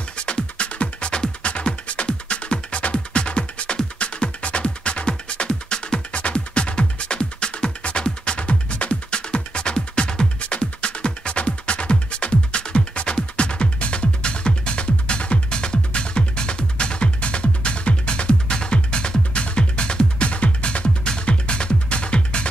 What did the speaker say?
(no speech)